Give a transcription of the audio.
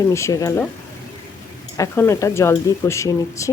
মিশে গেল। এখন এটা জল দিয়ে কষিয়ে নিচ্ছি।